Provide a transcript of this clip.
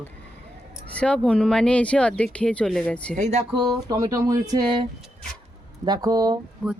সব হনুমানে এসে অর্ধেক খেয়ে চলে গেছে। এই দেখো টমেটো হয়েছে, দেখো।